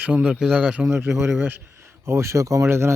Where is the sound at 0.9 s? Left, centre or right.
Right.